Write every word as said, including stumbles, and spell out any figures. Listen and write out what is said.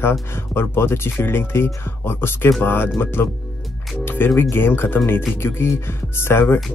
था और बहुत अच्छी फील्डिंग थी। और उसके बाद मतलब फिर भी गेम ख़त्म नहीं थी, क्योंकि सेवन।